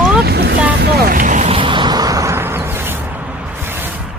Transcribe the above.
ซุปตาก็